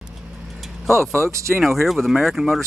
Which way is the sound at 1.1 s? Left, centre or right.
Right.